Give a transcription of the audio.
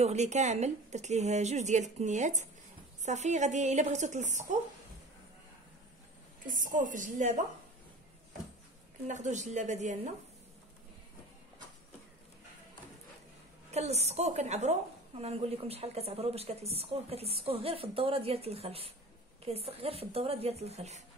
Ourlet كامل درت ليه جوج ديال الثنيات صافي. غادي الا بغيتو تلصقوه في الجلابه، كناخذوا الجلابه ديالنا كنلصقوه كنعبروا. أنا نقول لكم شحال كتعبروا باش كتلصقوه. كتلصقوه غير في الدورة ديال الخلف، كيلصق غير في الدورة ديال الخلف.